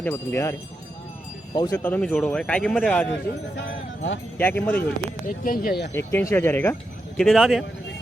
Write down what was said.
माध्यमातून देणार आहे. पाहू शकता तुम्ही जोड वगैरे. काय किंमत आहे आज जोडची? क्या किंमत आहे जोडची? 81,000. 81,000 आहे का? किती दात आहे?